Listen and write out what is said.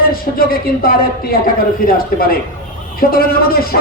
সুযোগে কিন্তু আর একটি অ্যাটাকারে ফিরে আসতে পারে। সুতরাং আমাদের।